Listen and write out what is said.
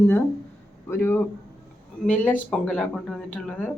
ഇന്ന് ഒരു മില്ലറ്റ്സ് പൊങ്കലാണ് കൊണ്ടുവന്നിട്ടുള്ളത്.